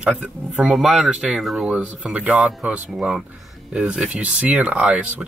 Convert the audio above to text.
From what my understanding of the rule is, from the god Post Malone, is if you see an ice, which